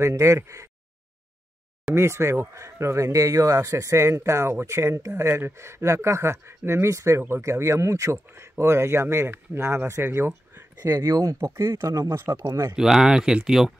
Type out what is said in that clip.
Vender níspero, lo vendía yo a 60, 80 la caja de níspero, porque había mucho. Ahora ya miren, nada se dio un poquito nomás para comer. Tío Ángel, tío.